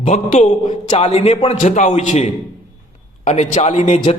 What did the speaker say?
ભક્તો ચાલીને પણ જતા હોય છે અને ચાલીને જતા.